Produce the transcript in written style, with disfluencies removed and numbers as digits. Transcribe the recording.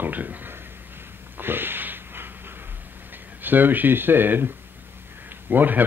Quotes. So she said, "What have